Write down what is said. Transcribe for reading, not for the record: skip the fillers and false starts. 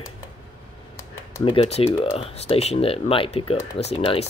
Let me go to a station that might pick up. Let's see, 90.